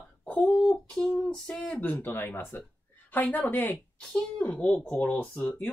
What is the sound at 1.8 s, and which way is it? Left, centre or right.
Speech, left.